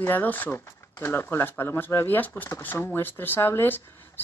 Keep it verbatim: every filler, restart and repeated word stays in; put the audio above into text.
Cuidadoso con las palomas bravías, puesto que son muy estresables.